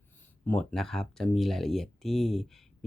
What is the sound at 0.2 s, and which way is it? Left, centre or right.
Speech, centre.